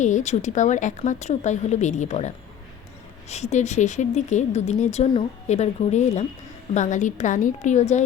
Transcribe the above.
ছুটি পাওয়ার একমাত্র উপায় হলো বেরিয়ে পড়া। শীতের শেষের দিকে দুদিনের জন্য এবার ঘুরে এলাম বাঙালির প্রাণের প্রিয় জায়গা।